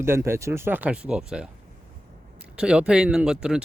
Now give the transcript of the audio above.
된 배추를 수확할 수가 없어요. 저 옆에 있는 것들은.